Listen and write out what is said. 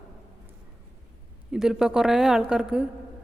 ഇതിലിപ്പോൾ കുറേ ആൾക്കാർക്ക്.